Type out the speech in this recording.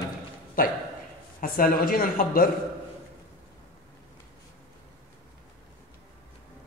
طيب هسا لو اجينا نحضر.